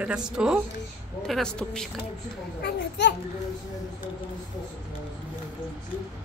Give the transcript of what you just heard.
Teraz tu. Teraz tu psikaj.